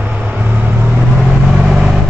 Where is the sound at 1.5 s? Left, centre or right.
Centre.